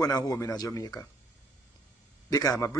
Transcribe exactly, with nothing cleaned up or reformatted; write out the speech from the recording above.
Own a home in a Jamaica. Because I'm a